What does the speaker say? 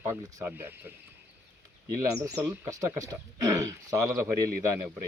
ಆಗ್ಲಿಕ್ಕೆ ಸಾಧ್ಯ ಆಗ್ತದೆ. ಇಲ್ಲ ಅಂದರೆ ಸ್ವಲ್ಪ ಕಷ್ಟ ಕಷ್ಟ. ಸಾಲದ ಹೊರೆಯಲ್ಲಿ ಇದ್ದಾನೆ ಒಬ್ಬ.